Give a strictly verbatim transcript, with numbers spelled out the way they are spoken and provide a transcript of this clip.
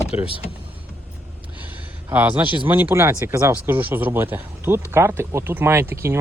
Повторюсь. А, значить, з маніпуляції казав, скажу, що зробити. Тут карти, отут мають такі нюанси.